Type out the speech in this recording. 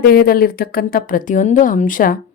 ದೇಹದಲ್ಲಿರ್ತಕ್ಕಂಥ ಪ್ರತಿಯೊಂದು ಅಂಶ.